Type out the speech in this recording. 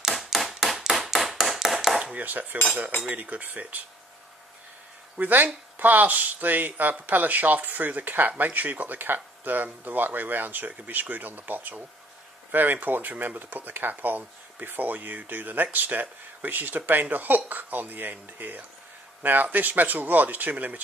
Oh yes, that feels a really good fit. We then pass the propeller shaft through the cap. Make sure you've got the cap the right way round so it can be screwed on the bottle. Very important to remember to put the cap on before you do the next step, which is to bend a hook on the end here. Now this metal rod is 2 mm